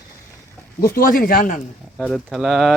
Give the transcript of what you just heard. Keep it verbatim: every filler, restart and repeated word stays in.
গোস্ত আছে নি জান না। আরে থালা।